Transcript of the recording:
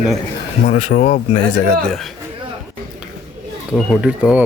মানুষের অভাব নেই এই জায়গা দিয়ে। তো হুডির তো।